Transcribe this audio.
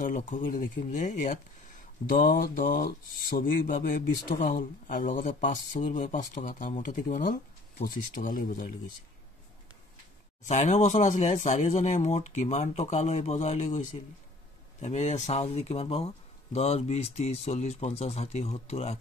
লক্ষ্য কৰিলে দেখিম যে ইয়াত 10 10 ছবিৰ বাবে 20 টকা হ'ল আৰু লগতে 5 ছবিৰ বাবে 5 টকা, তাৰ মুঠতে কিমান হ'ল? 25 টকা লৈ বজাৰলৈ গৈছিল। 4 নম্বৰ প্ৰশ্ন আছিলে, চাৰিওজনে মুঠ কিমান টকা লৈ বজাৰলৈ গৈছিল? আমি চাওঁ যদি কিমান পাওঁ, 10, 20, 30, 40, 50, 60, 70।